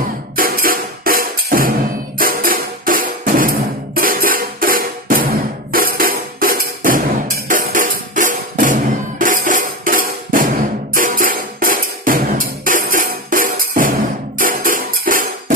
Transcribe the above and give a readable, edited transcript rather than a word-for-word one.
(no speech)